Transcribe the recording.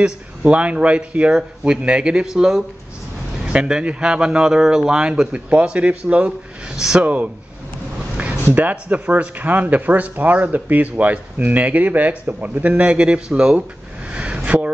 Line right here with negative slope, and then you have another line but with positive slope. So that's the first part of the piecewise, negative x, the one with the negative slope, for